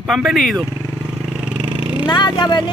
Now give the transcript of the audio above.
¿Han venido? Nadie ha venido.